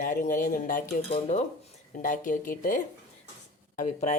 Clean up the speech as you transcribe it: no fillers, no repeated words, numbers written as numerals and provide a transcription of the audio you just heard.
എല്ലാവരും ഇങ്ങനെയൊന്ന് ഉണ്ടാക്കി നോക്കൊണ്ടു. ഉണ്ടാക്കി നോക്കിയിട്ട് അഭിപ്രായം.